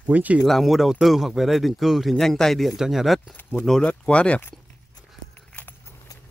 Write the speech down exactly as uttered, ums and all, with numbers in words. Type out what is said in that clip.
Quý anh chị là mua đầu tư hoặc về đây định cư thì nhanh tay điện cho nhà đất, một lô đất quá đẹp.